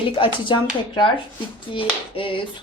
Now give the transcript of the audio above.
Açacağım tekrar. Bitkiyi.